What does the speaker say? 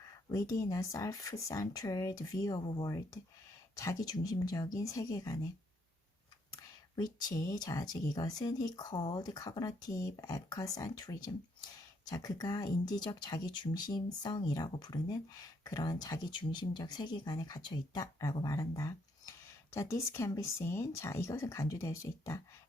Within a self-centered view of world. 자기중심적인 세계관에. Which, 자, 즉 이것은 he called cognitive ecocentrism. 자, 그가 인지적 자기중심성이라고 부르는 그런 자기중심적 세계관에 갇혀 있다라고 말한다. 자, this can be seen. 자, 이것은 간주될 수 있다.